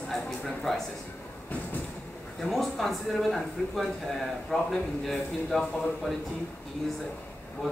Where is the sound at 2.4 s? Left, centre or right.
Centre.